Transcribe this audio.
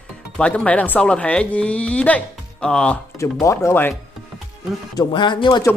Và tấm thẻ đằng sau là thẻ gì đây? Trùng boss nữa các bạn. Ừ, trùng ha, nhưng mà trùng.